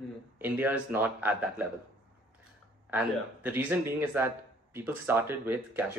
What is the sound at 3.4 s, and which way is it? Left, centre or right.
Speech, centre.